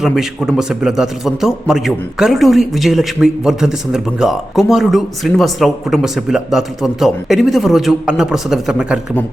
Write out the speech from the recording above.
రమేష్ కుటుంబ సభ్యుల దాతృత్వంతో మరియు కరటూరి విజయలక్ష్మి వర్ధంతి సందర్భంగా కుమారుడు శ్రీనివాసరావు కుటుంబ సభ్యుల దాతృత్వంతో 8వ రోజు అన్నప్రసాద వితరణ కార్యక్రమం.